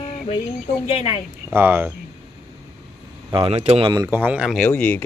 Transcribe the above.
Bị tung dây này. Rồi. Rồi nói chung là mình cũng không am hiểu gì.